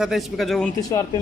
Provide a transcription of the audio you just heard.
Speaker जो 2900 RPM।